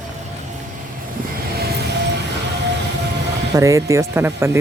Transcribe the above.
ಬರೇ ದೇವಸ್ಥಾನಕ್ಕೆ ಬಂದಿದ್ದು.